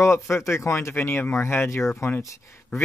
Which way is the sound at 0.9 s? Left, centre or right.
Left.